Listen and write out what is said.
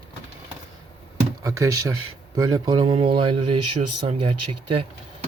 Arkadaşlar, böyle paramama olayları yaşıyorsam gerçekte.